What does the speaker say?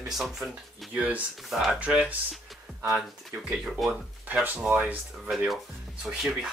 Me something, use that address and you'll get your own personalised video. So here we